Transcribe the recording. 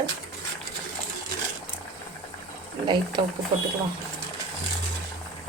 லைட்டாக உப்பு போட்டுக்கலாம்.